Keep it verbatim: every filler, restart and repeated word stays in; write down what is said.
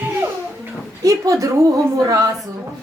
І по другому разу.